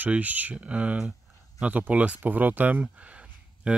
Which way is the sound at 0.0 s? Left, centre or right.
Right.